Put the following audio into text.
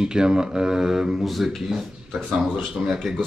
Muzyki, tak samo zresztą jak jego.